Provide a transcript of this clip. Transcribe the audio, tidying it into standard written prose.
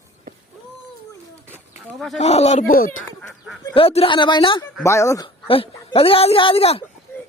আলার বোধ। এ তুই রানা ভাই না ভাই, এদিকে এদিকে এদিকে।